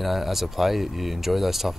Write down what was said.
As a player, you enjoy those type